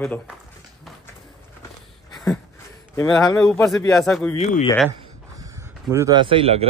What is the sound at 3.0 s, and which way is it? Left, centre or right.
A man's voice, centre.